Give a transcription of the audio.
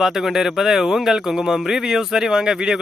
பார்த்து கொண்டு இருப்பது உங்கள் குங்குமம் ரிவ்யூ. சரி வாங்க வீடியோ.